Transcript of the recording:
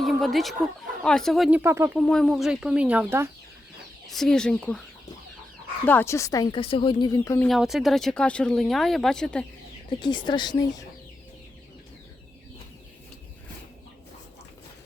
Їм водичку. А, сьогодні папа, по-моєму, вже й поміняв, да? Свіженьку. Да, чистенька сьогодні він поміняв. Оцей, до речі, качур линяє, бачите, такий страшний.